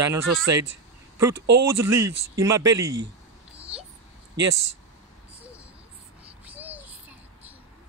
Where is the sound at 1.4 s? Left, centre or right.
Right.